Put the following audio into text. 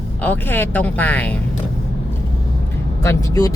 โอเค ตรงไป ก่อนจะยู